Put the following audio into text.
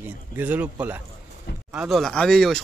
Go'zal bo'lib qoladi. Qadrdonlar, Aveo.